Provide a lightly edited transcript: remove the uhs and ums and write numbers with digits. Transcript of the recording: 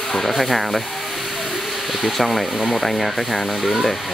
Của các khách hàng đây. Ở phía trong này cũng có một anh khách hàng đang đến để.